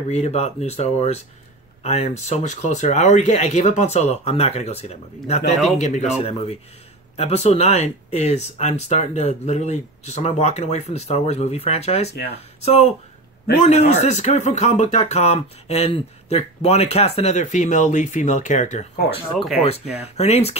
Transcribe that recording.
Read about new Star Wars, I am so much closer. I gave up on Solo. I'm not going to go see that movie. Not that they can get me to go see that movie. Episode 9 is, I'm starting to literally just, I'm walking away from the Star Wars movie franchise. Yeah. So, more news. This is coming from comicbook.com, and they want to cast another lead female character. Of course. Of course. Yeah. Her name's